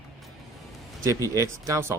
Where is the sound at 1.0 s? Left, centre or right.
Centre.